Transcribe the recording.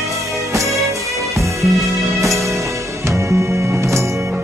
(no speech)